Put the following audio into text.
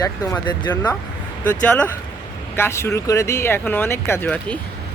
যাক তোমাদের জন্য। তো চলো কাজ শুরু করে দিই, এখন অনেক কাজ বাকি।